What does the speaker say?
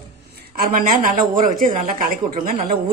அரை மணி நேரம் நல்லா ஊற வச்சு இது நல்லா கலக்கி விட்ருங்க. நல்லா.